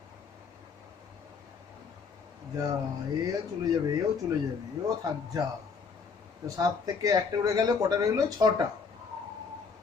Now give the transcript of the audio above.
যা, এ চলে যাবে, এও চলে যাবে, এও থাক, যা। তো 7 থেকে একটা উড়ে গেলে কটা রইলো? 6টা।